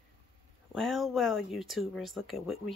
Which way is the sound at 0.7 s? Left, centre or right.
Centre.